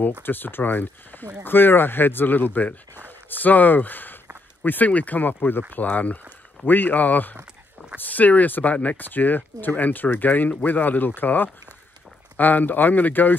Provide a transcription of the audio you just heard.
Walk just to try and clear our heads a little bit. So we think we've come up with a plan. We are serious about next year to enter again with our little car, and I'm going to go